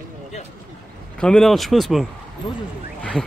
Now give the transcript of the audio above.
Камерага түшпөйсүзбү?